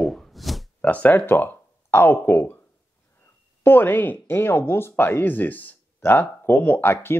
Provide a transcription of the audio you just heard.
Tá certo? Ó, álcool. Porém, em alguns países, tá? Como aqui